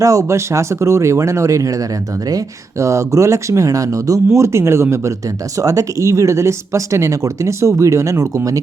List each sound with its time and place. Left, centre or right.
0.0 s speech: right